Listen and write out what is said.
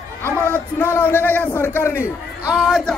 आम्हाला चुना लावलेला या सरकारने आज.